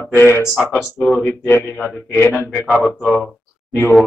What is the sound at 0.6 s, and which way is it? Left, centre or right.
Speech, centre.